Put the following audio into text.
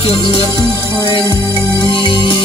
Cho ướt hoen mi.